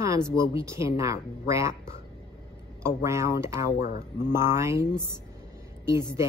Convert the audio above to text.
Sometimes what we cannot wrap around our minds is that.